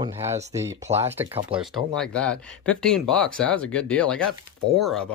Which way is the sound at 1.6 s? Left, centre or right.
Centre.